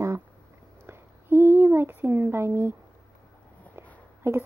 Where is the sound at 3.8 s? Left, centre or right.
Right.